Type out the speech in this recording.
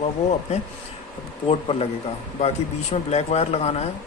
वो अपने पोर्ट पर लगेगा। बाकी बीच में ब्लैक वायर लगाना है।